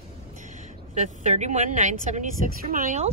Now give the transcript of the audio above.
The 31,976 for miles.